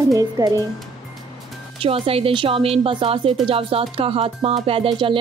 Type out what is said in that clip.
परहेज करें। चौसा शाह मेन बाजार से तजावुज़ात का खात्मा, पैदल चलने।